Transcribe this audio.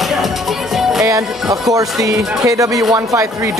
And of course the KW153